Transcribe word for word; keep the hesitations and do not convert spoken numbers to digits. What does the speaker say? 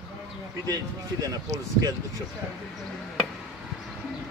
Bir de iki tane polis geldi çıktı.